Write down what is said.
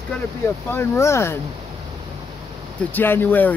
It's going to be a fun run to January.